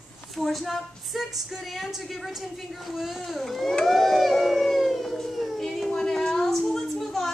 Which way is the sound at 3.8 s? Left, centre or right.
Centre.